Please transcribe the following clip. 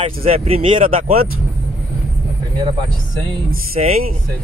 Zé, primeira dá quanto? A primeira bate 100. 100.